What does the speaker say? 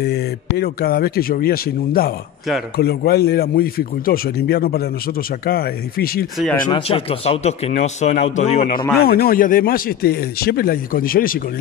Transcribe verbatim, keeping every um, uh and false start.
Pero cada vez que llovía se inundaba. Claro. Con lo cual era muy dificultoso. El invierno para nosotros acá es difícil. Sí, además estos autos que no son autos, no, digo, normales. No, no, y además este, siempre las condiciones y con el